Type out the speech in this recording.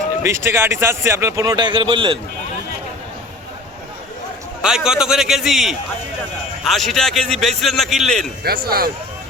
20 টাকা আটি চাচ্ছে, আপনার 15 টাকা করে বললেন। ভাই কত করে কেজি? 80 টাকা কেজি। বেচলেন না কিনলেন? বেচলাম।